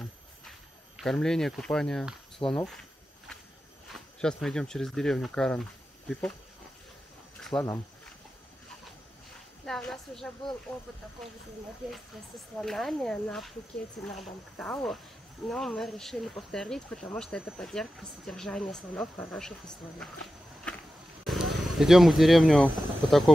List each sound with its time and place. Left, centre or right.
0.0 s a sound: centre
3.9 s speech: centre
7.3 s cricket: centre
9.7 s speech: centre
11.9 s speech: centre
21.2 s speech: centre